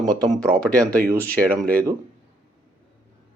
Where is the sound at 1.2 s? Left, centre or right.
Right.